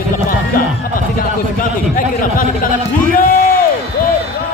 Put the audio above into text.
Lepas sudah, apa tidak aku sekali? Eki Ramdhani ke tangan Dio.